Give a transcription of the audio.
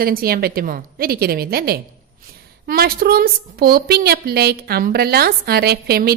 ചെയ്യാൻ പറ്റുമോ? ഒരിക്കലുമില്ല, അല്ലേ? Mushrooms popping up like umbrellas are a familiar.